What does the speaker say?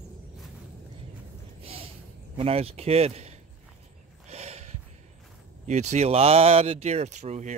When I was a kid, you'd see a lot of deer through here.